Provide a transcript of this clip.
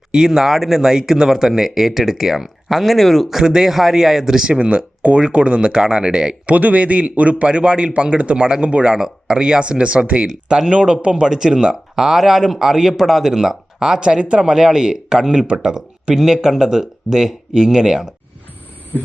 ഈ നാടിനെ നയിക്കുന്നവർ തന്നെ ഏറ്റെടുക്കുകയാണ്. അങ്ങനെ ഒരു ഹൃദയഹാരിയായ ദൃശ്യമിന്ന് കോഴിക്കോട് നിന്ന് കാണാനിടയായി. പൊതുവേദിയിൽ ഒരു പരിപാടിയിൽ പങ്കെടുത്ത് മടങ്ങുമ്പോഴാണ് റിയാസിന്റെ ശ്രദ്ധയിൽ തന്നോടൊപ്പം പഠിച്ചിരുന്ന, ആരാലും അറിയപ്പെടാതിരുന്ന ആ ചരിത്ര മലയാളിയെ കണ്ണിൽപ്പെട്ടത്. പിന്നെ കണ്ടത് ദേ ഇങ്ങനെയാണ്.